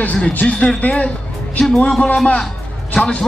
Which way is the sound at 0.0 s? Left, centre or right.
Left.